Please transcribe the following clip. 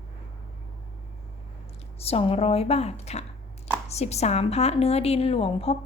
200 บาทค่ะ 13 พระเนื้อดินหลวงพ่อ